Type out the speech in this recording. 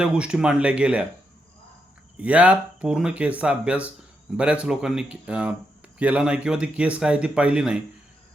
गोष्टी मांडल्या गेल्या, या पूर्ण केसचा अभ्यास बऱ्याच लोकांनी केला नाही किंवा ती केस काय ती पाहिली नाही.